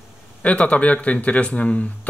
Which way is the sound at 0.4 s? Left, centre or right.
Left.